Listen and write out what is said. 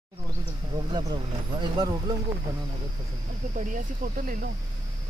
रोक लो, एक बार रोक लो उनको बनाना अगर पसंद। तो बढ़िया सी फोटो ले लो।